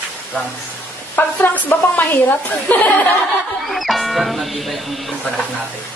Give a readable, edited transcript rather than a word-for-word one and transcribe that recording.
Trunks. Pag trunks ba pang mahirap? Basta matibay ang sagot natin.